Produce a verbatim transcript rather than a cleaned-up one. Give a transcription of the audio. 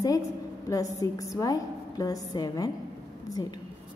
X plus six Y plus seven Z.